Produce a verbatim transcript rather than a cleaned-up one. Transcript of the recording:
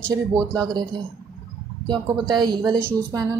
अच्छे भी बहुत लग रहे थे कि आपको पता है हील वाले शूज़ पहनो।